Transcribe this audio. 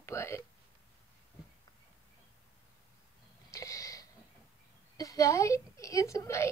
But that is my